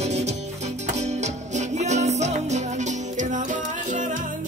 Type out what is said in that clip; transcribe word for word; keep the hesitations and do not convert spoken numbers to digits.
Y a la sombra quedaba el naranjo.